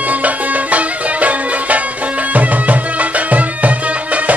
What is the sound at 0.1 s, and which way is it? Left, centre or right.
Music, right.